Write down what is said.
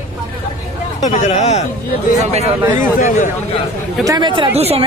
बेच रहा है? कितना बेच रहा है? 200 में।